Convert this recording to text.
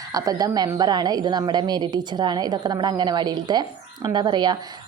അപ്പോൾ ഇത് മെമ്പറാണ്, ഇത് നമ്മുടെ മേരി ടീച്ചറാണ്. ഇതൊക്കെ നമ്മുടെ അംഗനവാടിയിലത്തെ എന്താ പറയുക,